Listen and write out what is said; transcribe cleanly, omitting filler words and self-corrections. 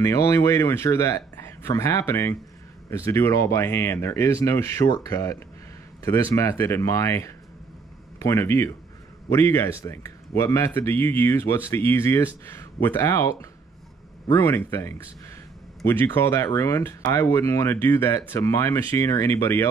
And the only way to ensure that from happening is to do it all by hand. There is no shortcut to this method in my point of view. What do you guys think? What method do you use? What's the easiest without ruining things? Would you call that ruined? I wouldn't want to do that to my machine or anybody